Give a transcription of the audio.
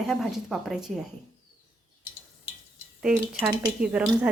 ह्या भाजीत वापरायची आहे. तेल छानपैकी गरम झाले.